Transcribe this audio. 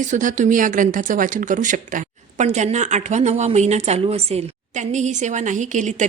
सुद्धा तुम्ही या ग्रंथाचं वाचन करू शकता. पण ज्यांना आठवा नववा महिना चालू असेल त्यांनी ही सेवा नाही केली तरी.